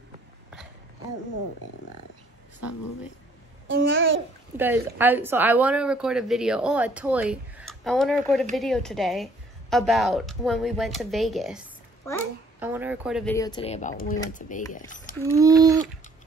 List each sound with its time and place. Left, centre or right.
3.6 s babbling: right
4.6 s speech: centre; by 15.1 s left
15.3 s speech: centre